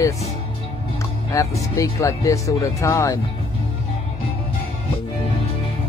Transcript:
This. I have to speak like this all the time.